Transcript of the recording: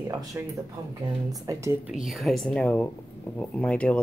I'll show you the pumpkins. I did, you guys know my deal with